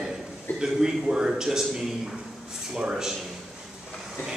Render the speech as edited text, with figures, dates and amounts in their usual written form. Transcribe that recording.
The Greek word just meaning flourishing.